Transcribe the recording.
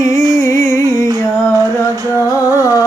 Yaradan.